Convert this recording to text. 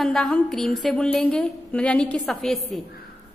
फंदा हम क्रीम से बुन लेंगे, यानी कि सफ़ेद से।